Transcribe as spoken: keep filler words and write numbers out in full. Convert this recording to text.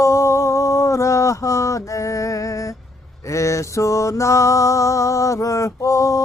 오라 하네. 예수 나를.